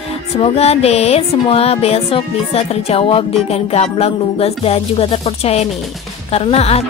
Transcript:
Semoga deh semua besok bisa terjawab dengan gamblang, lugas, dan juga terpercaya nih. Karena